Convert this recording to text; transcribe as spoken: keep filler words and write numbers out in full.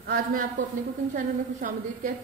आज मैं आपको अपने कुकिंग चैनल में खुशामदीद कहती।